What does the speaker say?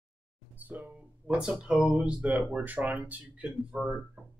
So let's suppose that we're trying to convert